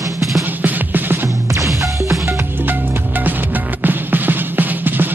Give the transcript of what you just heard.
(no speech)